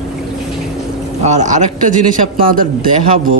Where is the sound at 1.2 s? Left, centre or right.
Right.